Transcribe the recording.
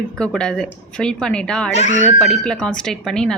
இருக்கக்கூடாது. ஃபில் பண்ணிட்டா அடுத்தது படிப்பில் கான்சன்ட்ரேட் பண்ணி.